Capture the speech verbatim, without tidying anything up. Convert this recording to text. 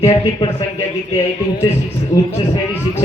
विद्यार्थी पटसंख्या किती आहे, ते उच्च शिक्ष उच्च श्रेणी शिक्षण.